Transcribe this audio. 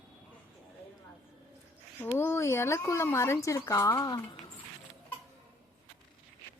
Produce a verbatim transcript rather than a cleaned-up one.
ஓ, இலைக்குள்ள மறைஞ்சிருக்கா?